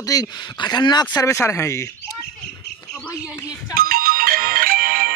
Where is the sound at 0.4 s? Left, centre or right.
Left.